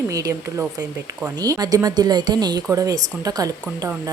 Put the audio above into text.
Medium to లో flame పెట్టుకొని మధ్య మధ్యలో అయితే నెయ్యి కూడా వేసుకుంటా కలుపుకుంటూ ఉండాలి.